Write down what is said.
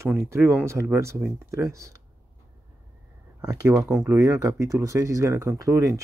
23, vamos al verso 23. Aquí va a concluir el capítulo 6. He's going to conclude in